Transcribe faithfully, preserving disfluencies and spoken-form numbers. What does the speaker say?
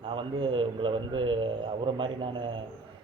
நான் வந்து உங்களை வந்து அவரை மாதிரி நான்.